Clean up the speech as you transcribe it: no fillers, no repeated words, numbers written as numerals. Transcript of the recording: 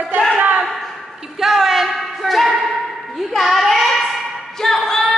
That jump. Keep going. Jump. You got it. Jump.